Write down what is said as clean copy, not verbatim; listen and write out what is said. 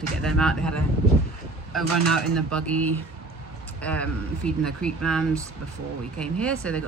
To get them out, they had a run out in the buggy, feeding the creep lambs before we came here, so they got